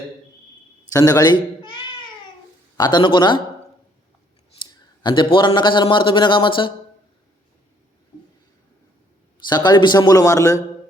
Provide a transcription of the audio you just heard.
संध्याकाळी? आता नको ना? आणि ते पोरांना कशाला मारतो बिना कामाचं? सकाळी बी शंभूला मारलं.